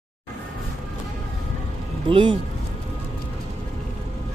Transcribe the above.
Blue.